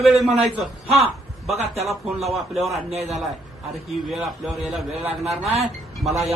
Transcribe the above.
वेळी म्हणायचं, हा बघा त्याला फोन लावा, आपल्यावर अन्याय झालाय. अरे, ही वेळ आपल्यावर यायला वेळ लागणार नाही. मला या.